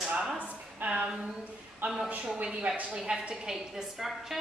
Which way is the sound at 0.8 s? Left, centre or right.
Right.